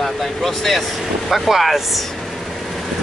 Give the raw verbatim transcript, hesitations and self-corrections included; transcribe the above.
Tá, tá em processo. Tá quase.